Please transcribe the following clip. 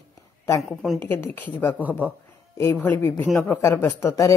ତାଙ୍କୁ ପୁଣି ଟିକେ ଦେଖିଯିବାକୁ ହବ। ଏଇଭଳି ବିଭିନ୍ନ ପ୍ରକାର ବ୍ୟସ୍ତତାରେ।